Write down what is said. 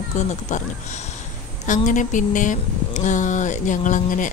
എന്നൊക്കെ പറഞ്ഞു. അങ്ങനെ പിന്നെ ഞങ്ങളങ്ങനെ.